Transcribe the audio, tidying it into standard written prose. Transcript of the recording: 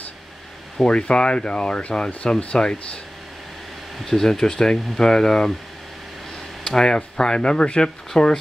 $45 on some sites, which is interesting. But I have Prime membership, of course.